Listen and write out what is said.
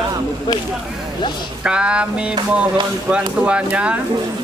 Kami mohon bantuannya.